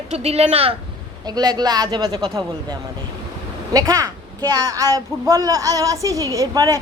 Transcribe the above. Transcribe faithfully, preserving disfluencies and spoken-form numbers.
একটু দিলে না, এগুলো এগুলো আজে বাজে কথা বলবে আমাদের। নে খা, খেয়ে ফুটবল আসিস এরপরে।